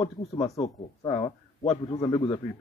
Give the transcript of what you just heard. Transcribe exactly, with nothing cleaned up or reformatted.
Kuhusu masoko, sawa, wapi utauza mbegu za pilipili.